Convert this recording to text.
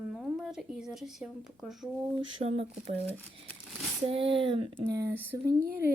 Номер, і зараз я вам покажу, що ми купили. Це сувеніри.